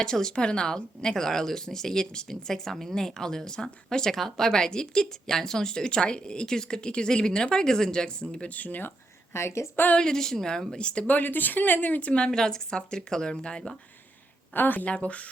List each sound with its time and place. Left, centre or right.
0.0 s speech: centre
8.4 s speech: left
9.3 s a woman's voice: left
10.0 s speech: centre
11.0 s speech: left
12.0 s speech: left
14.5 s speech: left
14.8 s speech: left